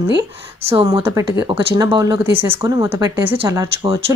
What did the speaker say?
So మూత పెట్టి ఒక చిన్న బౌల్లోకి తీసేసుకొని మూత పెట్టేసి చల్లార్చుకోవచ్చు.